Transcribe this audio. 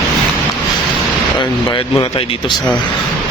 Ayun, bayad muna tayo dito sa